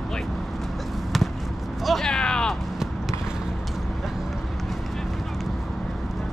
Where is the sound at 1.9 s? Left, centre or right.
Centre.